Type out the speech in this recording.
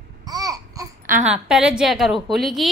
हाँ पहले जय करो होली की।